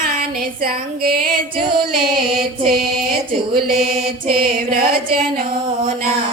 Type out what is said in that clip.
સંગે ઝૂલે છે, ઝૂલે છે વ્રજનો.